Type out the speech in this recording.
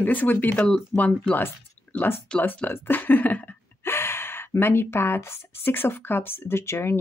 This would be the one last, last, last, last. Many paths, Six of Cups, the journey.